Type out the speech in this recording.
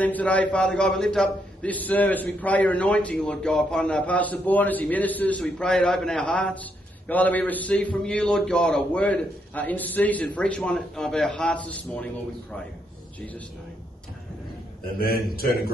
Today, Father God, we lift up this service. We pray your anointing, Lord God, upon Pastor Bourne as he ministers. We pray it open our hearts. God, that we receive from you, Lord God, a word in season for each one of our hearts this morning, Lord, we pray. In Jesus' name. Amen. Turn and